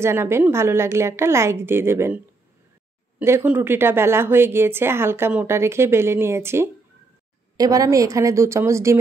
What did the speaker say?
জানাবেন, ভালো লাগলে একটা লাইক দিয়ে দেবেন। দেখুন রুটিটা বেলা হয়ে গিয়েছে, হালকা মোটা রেখে বেলে নিয়েছি। এবার আমি এখানে 2 চামচ ডিমের